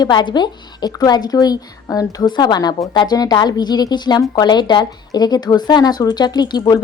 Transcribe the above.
বাজবে একটু আজকে ওই ধোসা বানাবো, তার জন্য ডাল ভিজিয়ে রেখেছিলাম, কলাইয়ের ডাল। এটাকে ধোসা না সরু চাকলি কি বলবে?